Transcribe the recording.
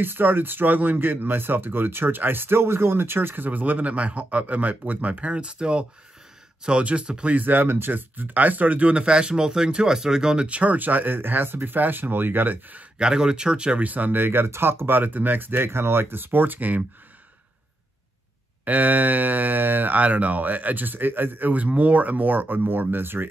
Started struggling getting myself to go to church. I still was going to church because I was living with my parents still. So just to please them, and just, I started doing the fashionable thing too. I started going to church. It has to be fashionable. You gotta go to church every Sunday. You got to talk about it the next day, kind of like the sports game. And I don't know. It was more and more and more misery.